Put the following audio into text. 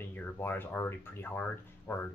Your water's already pretty hard or